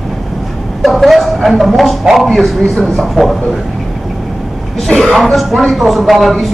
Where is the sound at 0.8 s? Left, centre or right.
Centre.